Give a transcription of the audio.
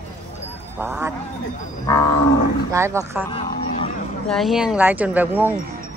ป๊าด หลายบักคัก หลายแฮง หลายจนแบบงง